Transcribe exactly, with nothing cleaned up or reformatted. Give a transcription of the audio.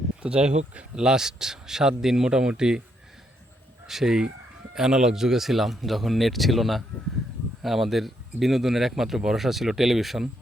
তো যাই হোক, লাস্ট সাত দিন মোটামুটি সেই অ্যানালগ যুগে ছিলাম, যখন নেট ছিল না। আমাদের বিনোদনের একমাত্র ভরসা ছিল টেলিভিশন।